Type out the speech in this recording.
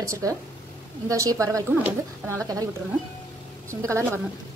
கிடச்சிருக்கு. இந்த ஷேப் வர வரைக்கும் நம்ம வந்து அதை நல்லா கிளறி விட்டுறணும். ஸோ இந்த கலரில் வரணும்.